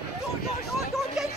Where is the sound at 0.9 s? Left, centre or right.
Centre.